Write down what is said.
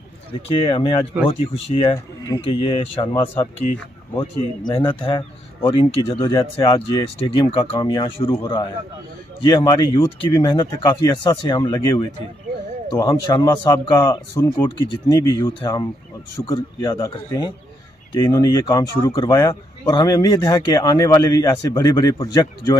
देखिए, हमें आज बहुत ही खुशी है क्योंकि ये शाहनवाज साहब की बहुत ही मेहनत है और इनकी जदोजहद से आज ये स्टेडियम का काम यहाँ शुरू हो रहा है। ये हमारी यूथ की भी मेहनत है, काफ़ी अरसा से हम लगे हुए थे। तो हम शाहनवाज साहब का सुरनकोट की जितनी भी यूथ है हम शुक्रिया अदा करते हैं कि इन्होंने ये काम शुरू करवाया और हमें उम्मीद है कि आने वाले भी ऐसे बड़े बड़े प्रोजेक्ट जो।